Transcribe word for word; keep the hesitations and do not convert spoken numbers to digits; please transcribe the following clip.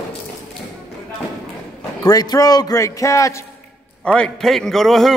Great throw, great catch. All right, Peyton, go to a hoop.